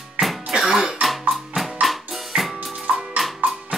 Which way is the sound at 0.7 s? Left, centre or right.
Centre.